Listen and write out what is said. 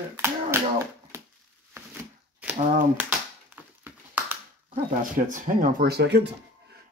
There we go. Crap baskets. Hang on for a second.